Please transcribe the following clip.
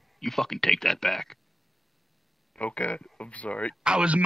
You fucking take that back. Okay, I'm sorry. I was